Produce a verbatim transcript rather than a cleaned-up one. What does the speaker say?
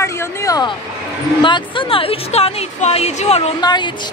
Yanıyor. Baksana, üç tane itfaiyeci var, onlar yetişti.